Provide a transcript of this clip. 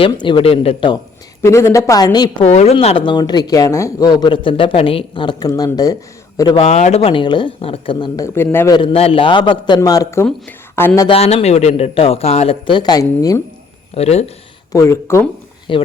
ഇവിടെ ഉണ്ട് കേട്ടോ. പിന്നെ ഇതിന്റെ പണി ഇപ്പോഴും നടന്നുകൊണ്ടിരിക്കുകയാണ്. ഗോപുരത്തിന്റെ പണി നടക്കുന്നുണ്ട്, ഒരുപാട് പണികൾ നടക്കുന്നുണ്ട്. പിന്നെ വരുന്ന എല്ലാ ഭക്തന്മാർക്കും അന്നദാനം ഇവിടെ ഉണ്ട് കേട്ടോ. കാലത്ത് കഞ്ഞിയും ഒരു പുഴുക്കും. ഇവിടെ.